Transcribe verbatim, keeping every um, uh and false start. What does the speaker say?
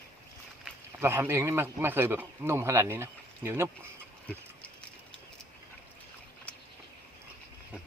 เราทำเองนี่ไม่ไม่เคยแบบนุ่มขนาดนี้นะเหนียวนุ่ม